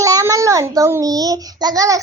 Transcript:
แล้วมันหล่นตรงนี้ แล้วก็เลย